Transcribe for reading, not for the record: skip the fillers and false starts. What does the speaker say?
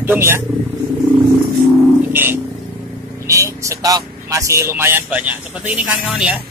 Gedung ya. Oke, ini stok masih lumayan banyak. Seperti ini kan kawan ya.